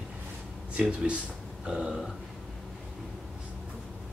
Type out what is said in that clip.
Seems to be.